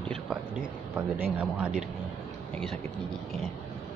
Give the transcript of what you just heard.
Hadir Pak Gede, Pak Gede nggak mau hadir kayaknya, lagi sakit gigi kayaknya.